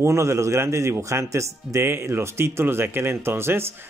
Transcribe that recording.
Uno de los grandes dibujantes de los títulos de aquel entonces.